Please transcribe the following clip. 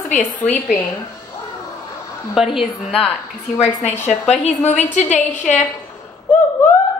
To be sleeping, but he is not because he works night shift, but he's moving to day shift. Woo woo!